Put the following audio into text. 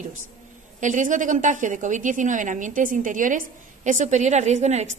El riesgo de contagio de COVID-19 en ambientes interiores es superior al riesgo en el exterior.